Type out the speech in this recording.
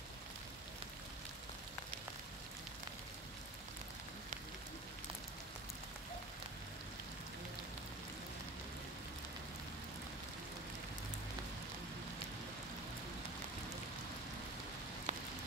(no speech)